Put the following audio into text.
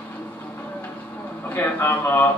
Okay, I'm